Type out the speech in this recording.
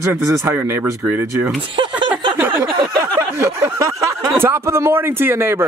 If this is how your neighbors greeted you. Top of the morning to you, neighbor.